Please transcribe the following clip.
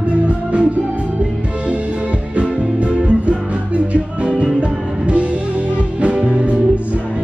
ลงอย่างนี้ เพราะเป็นคนแบบนี้ ไม่ใช่